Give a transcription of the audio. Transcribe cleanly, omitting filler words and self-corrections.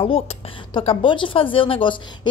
Maluca? Tu acabou de fazer o negócio.